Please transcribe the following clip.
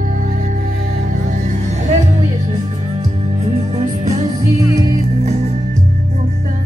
Aleluia, Jesus. Fui constrangido por